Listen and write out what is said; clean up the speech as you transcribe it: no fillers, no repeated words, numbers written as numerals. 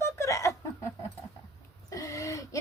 பார்க்குறேன்.